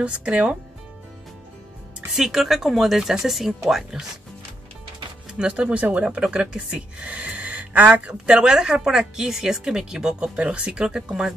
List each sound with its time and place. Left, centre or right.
0.0 s speech: centre
2.1 s speech: centre
5.4 s speech: centre